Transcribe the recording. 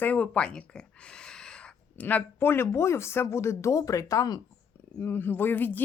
Зайвої паніки. На полі бою все буде добре, і там бойові дії.